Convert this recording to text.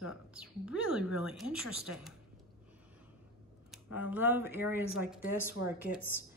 So it's really, really interesting. I love areas like this where it gets